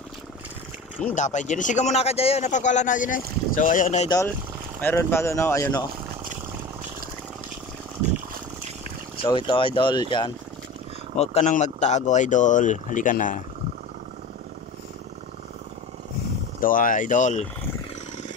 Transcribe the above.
Dapat dyan. Sige muna ka dyan, napagwala na dyan eh. So ayun idol, meron pa doon, oh, ayun oh. So ito idol, yan. Huwag ka nang magtago idol, halika na. Ito idol.